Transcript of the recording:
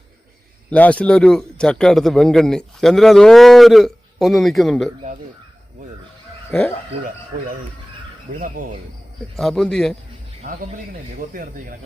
ലാസ്റ്റിലൊരു ചക്ക അടുത്ത് വെങ്കണ്ണി. ചന്ദ്ര അതോ ഒരു ഒന്ന് നിൽക്കുന്നുണ്ട്. അപ്പം എന്ത് ചെയ്യാൻ?